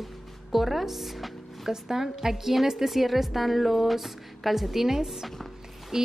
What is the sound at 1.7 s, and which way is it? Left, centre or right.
Speech, centre.